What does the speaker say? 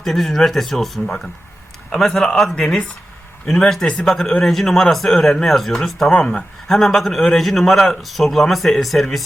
Akdeniz Üniversitesi olsun bakın. Mesela Akdeniz Üniversitesi, bakın öğrenci numarası öğrenme yazıyoruz, tamam mı? Hemen bakın öğrenci numara sorgulama servisi.